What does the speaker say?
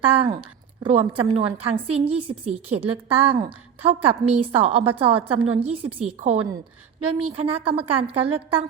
ตั้ง รวมจำนวนทั้งสิ้น 24 เขตเลือกตั้ง เท่ากับมีสอบจจำนวน 24 คน โดยมีคณะกรรมการการเลือกตั้ง